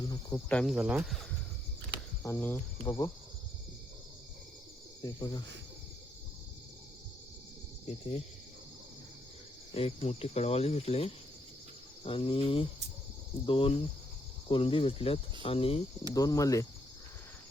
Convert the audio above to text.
खूप टाईम झाला आणि बघू, हे बघा, इथे एक मोठी कडवाली भेटले आणि दोन कोलंबी भेटल्यात आणि दोन मले.